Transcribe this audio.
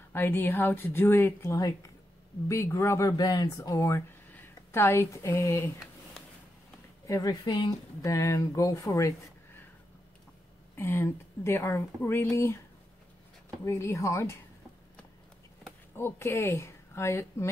idea how to do it, like big rubber bands or tight everything, then go for it. And they are really, really hard. Okay, I